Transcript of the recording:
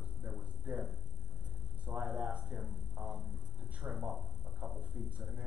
That was dead. So I had asked him to trim up a couple feet, and